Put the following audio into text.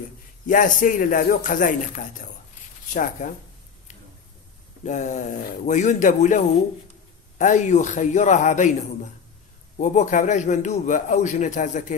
یا سێی لە لابێ و قەزای نەکاتەوە. شاکە. ويندب له أن يخيرها بينهما. وبو كابراج مندوبة أو جنة.